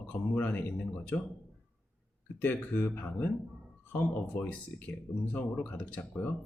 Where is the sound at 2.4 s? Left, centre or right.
Left.